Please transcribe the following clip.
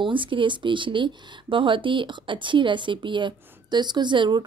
Bones के लिए specially बहुत ही अच्छी रेसिपी है, तो इसको ज़रूर।